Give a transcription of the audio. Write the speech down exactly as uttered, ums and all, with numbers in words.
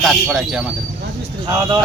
কাজ করাইছে আমাদেরকে। খাওয়া দাওয়া।